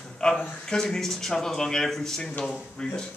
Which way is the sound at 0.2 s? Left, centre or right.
Centre.